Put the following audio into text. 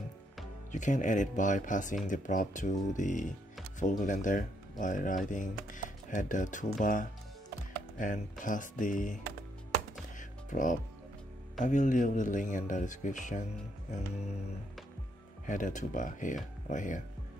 You can edit by passing the prop to the full calendar by writing header toolbar and pass the prop. I will leave the link in the description. Header toolbar here, right here.